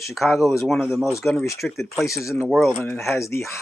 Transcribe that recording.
Chicago is one of the most gun-restricted places in the world, and it has the